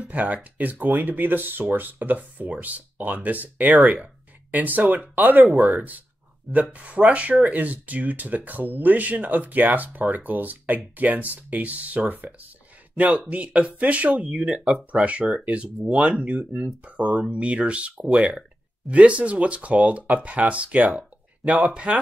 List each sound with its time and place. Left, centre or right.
0.0 s speech: right
14.3 s speech: centre